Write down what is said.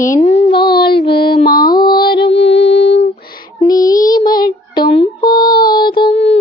என் வாழ்வு மாறும், நீ மட்டும் போதும்.